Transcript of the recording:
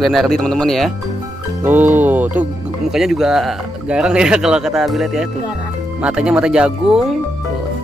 Leonardi teman-teman ya. Tuh mukanya juga garang ya kalau kata Bilet ya tuh. Garang. Matanya mata jagung. Tuh.